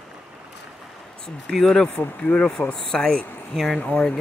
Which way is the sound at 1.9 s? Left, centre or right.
Left.